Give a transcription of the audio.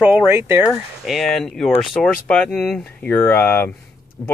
Control right there, and your source button, your